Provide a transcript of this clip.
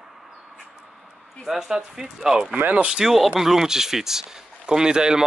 Daar staat de fiets. Oh, Man of Steel op een bloemetjesfiets. Komt niet helemaal.